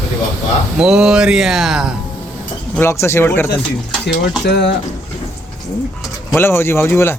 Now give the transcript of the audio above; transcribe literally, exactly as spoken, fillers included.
मोरया. ब्लॉगचा शेवट करतात. शेवटचं. बोला भाऊजी, भाऊजी बोला.